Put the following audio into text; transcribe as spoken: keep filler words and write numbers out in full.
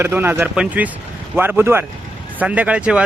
दोन हजार पंचवीस, वार बुधवार, संध्याकाळचे.